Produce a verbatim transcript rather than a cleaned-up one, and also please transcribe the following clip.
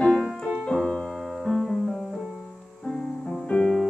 (no speech)